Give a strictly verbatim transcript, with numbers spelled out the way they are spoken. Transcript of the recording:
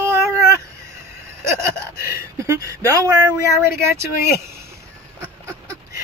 Laura. Don't worry, we already got you in.